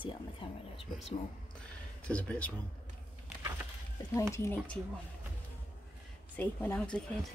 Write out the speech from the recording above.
See it on the camera there, it's pretty small. It is a bit small. It's 1981. See, when I was a kid.